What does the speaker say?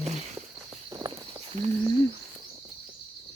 อืม